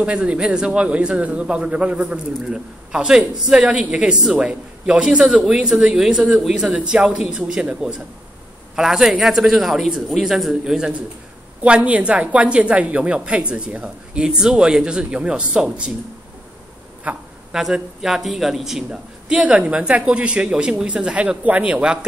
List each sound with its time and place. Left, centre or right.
0.0 s a man's voice: centre
17.0 s a man's voice: centre